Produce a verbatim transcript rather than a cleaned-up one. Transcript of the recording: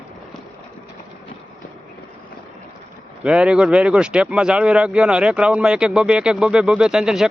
Very good, very good. સ્ટેપમાં જાળવી રાખજો અને હરેક રાઉન્ડમાં એક એક બબે, એક એક બબે બબે ત્રણ ત્રણ.